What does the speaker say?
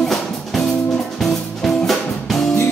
You